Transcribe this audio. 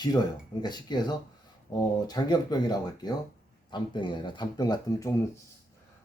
길어요. 그러니까 쉽게 해서 장경병이라고 할게요. 단병이 아니라 단병 같으면 좀.